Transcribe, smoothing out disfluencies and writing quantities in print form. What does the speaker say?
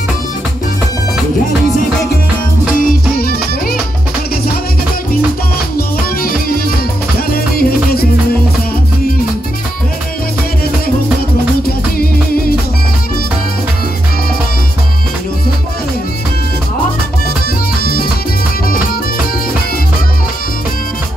Ella dice que quiere un chichi, porque sabe que estoy pintando bonito. Ya le dije que eso no es así, pero ella quiere tres o cuatro muchachitos. Y no se puede.